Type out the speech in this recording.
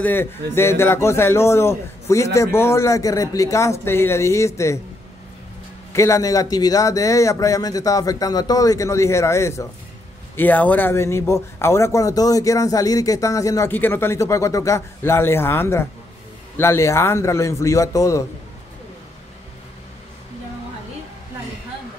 De la cosa del lodo. Fuiste vos la que replicaste y le dijiste que la negatividad de ella previamente estaba afectando a todo y que no dijera eso. Y ahora venís vos, ahora cuando todos se quieran salir y que están haciendo aquí, que no están listos para el 4K, la Alejandra lo influyó a todos. Ya vamos a salir, la Alejandra.